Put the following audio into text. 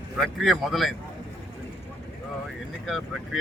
ప్రక్రియ మొదలైంది. సో ఎన్నికల ప్రక్రియ.